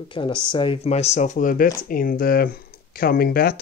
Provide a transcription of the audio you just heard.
Kind of save myself a little bit in the coming battle.